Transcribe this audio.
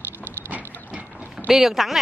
Đi đường thẳng nè.